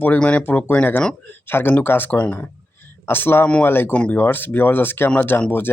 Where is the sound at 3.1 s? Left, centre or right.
Left.